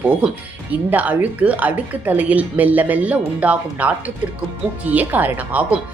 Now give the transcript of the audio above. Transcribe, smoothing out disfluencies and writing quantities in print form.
போகும். இந்த அழுக்கு அடுக்கு தலையில் மெல்ல மெல்ல உண்டாகும் நாற்றத்திற்கும் முக்கிய காரணமாகும்.